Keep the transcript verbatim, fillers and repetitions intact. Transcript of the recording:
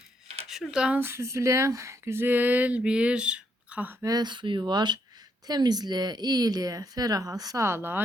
Şuradan süzülen güzel bir kahve suyu var. Temizliğe, iyiliğe, feraha, sağlığa.